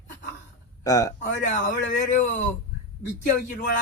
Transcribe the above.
அவர் அவ்வளோ பேரும் விற்க வச்சுட்டு.